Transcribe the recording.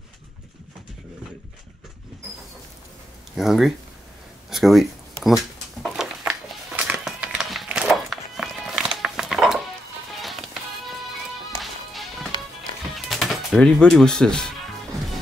You hungry? Let's go eat. Come on. Ready, buddy? What's this?